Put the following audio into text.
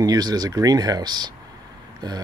Use it as a greenhouse.